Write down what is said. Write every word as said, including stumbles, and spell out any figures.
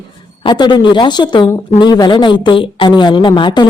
అతడు నిరాశతో నీ వలనైతే అని అనిన మాటలు.